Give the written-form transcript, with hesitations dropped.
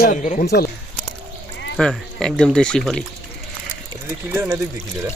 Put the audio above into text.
হ্যাঁ, একদম দেশি হলি। ক্লিয়ার না, এদিক দিয়ে ক্লিয়ার।